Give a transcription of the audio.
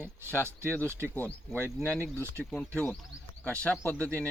शास्त्रीय दृष्टिकोन, वैज्ञानिक दृष्टिकोन ठेवून कशा पद्धतीने.